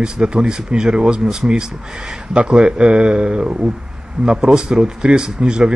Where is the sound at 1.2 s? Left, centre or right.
Centre.